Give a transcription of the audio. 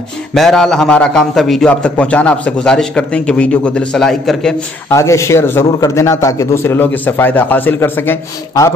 बहरहाल हमारा काम था वीडियो आप तक पहुंचाना। आपसे गुजारिश करते हैं कि वीडियो को दिल से लाइक करके आगे शेयर ज़रूर कर देना ताकि दूसरे लोग इससे फ़ायदा हासिल कर सकें। आप।